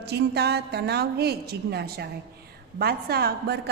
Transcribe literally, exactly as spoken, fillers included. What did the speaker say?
चिंता, तनाव है, जिज्ञासा है। बादशाह अकबर का।